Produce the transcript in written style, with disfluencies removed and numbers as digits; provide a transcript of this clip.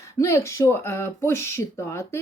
Ну, якщо посчитати,